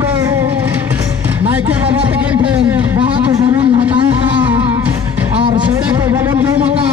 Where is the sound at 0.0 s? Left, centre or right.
Centre.